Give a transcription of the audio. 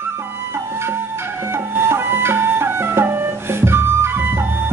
(no speech)